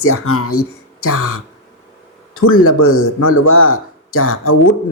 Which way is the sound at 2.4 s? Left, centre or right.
Left.